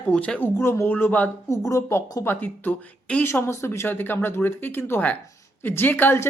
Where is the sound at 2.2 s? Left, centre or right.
Left.